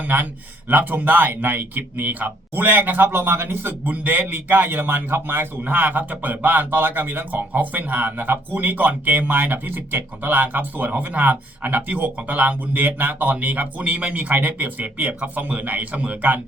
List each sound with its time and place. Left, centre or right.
0.0 s speech: right
5.6 s speech: right